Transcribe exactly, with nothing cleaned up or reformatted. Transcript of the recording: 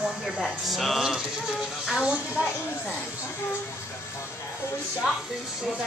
Want to hear about Jimmy. Sup? I don't want to hear about anything. Well, we shot these.